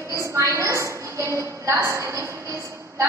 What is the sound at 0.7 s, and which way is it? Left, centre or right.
A woman's voice, right.